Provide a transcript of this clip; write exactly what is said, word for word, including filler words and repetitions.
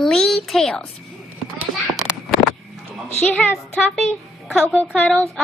Lee Tails. She has Toffee, Cocoa Cuddles.